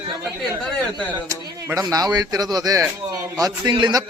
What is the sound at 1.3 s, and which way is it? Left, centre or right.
A man's voice, right.